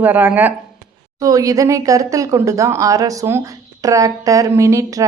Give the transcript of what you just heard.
வராங்க. ஸோ இதனை கருத்தில் கொண்டு தான் அரசும் டிராக்டர், மினி.